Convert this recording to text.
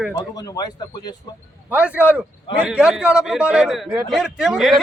మధు, కొంచెం వాయిస్ తక్కువ చేసుకో. వాయిస్ కాదు, మీరు గేట్ కాడప్పుడు బాగాలేదు. మీరు తీవ్ర.